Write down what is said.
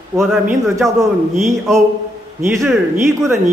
我的名字叫做尼欧，尼是尼姑的尼。